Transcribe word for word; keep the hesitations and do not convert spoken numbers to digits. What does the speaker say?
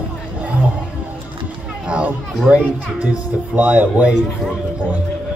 Oh, how great it is to fly away, thought the boy.